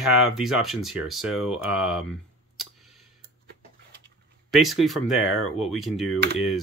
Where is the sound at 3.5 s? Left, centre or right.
Right.